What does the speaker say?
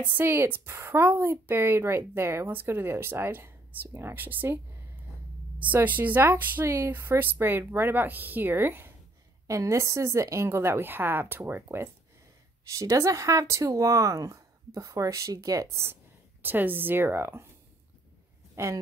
I'd say it's probably buried right there. Let's go to the other side so we can actually see. So she's actually first buried right about here, and this is the angle that we have to work with. She doesn't have too long before she gets to zero. And